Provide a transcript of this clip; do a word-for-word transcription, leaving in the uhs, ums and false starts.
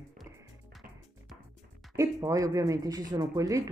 E poi ovviamente ci sono quelle.